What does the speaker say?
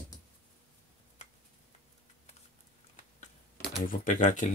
Aí eu vou pegar aquele